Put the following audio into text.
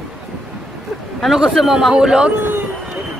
Ano gusto mo, mahulog?